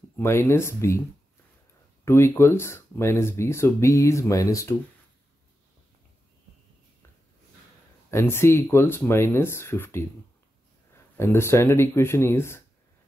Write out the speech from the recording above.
minus b, 2 equals minus b, so b is minus 2 and c equals minus 15, and the standard equation is